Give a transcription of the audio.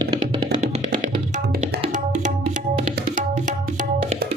(no speech)